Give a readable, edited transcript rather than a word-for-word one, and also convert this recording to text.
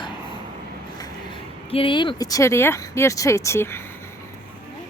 Gireyim içeriye, bir çay içeyim.